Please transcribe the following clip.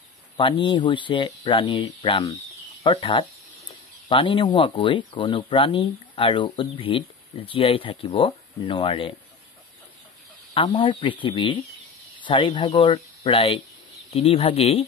পানীয়েই হৈছে প্ৰাণীৰ প্ৰাণ, অৰ্থাৎ পানী নোহোৱাকৈ কোনো প্ৰাণী আৰু উদ্ভিদ জীয়াই থাকিব নোৱাৰে। আমাৰ পৃথিৱীৰ চাৰিভাগৰ প্ৰায় তিনিভাগেই।